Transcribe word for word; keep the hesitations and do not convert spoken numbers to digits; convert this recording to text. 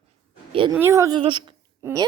Ja nie chodzę do szkoły. Nie.